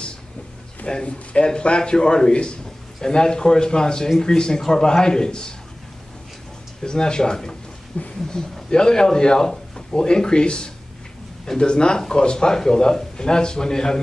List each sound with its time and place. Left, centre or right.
0.8 s a man's voice: left
6.8 s a man's voice: centre
8.0 s speech: left
8.3 s a man's voice: centre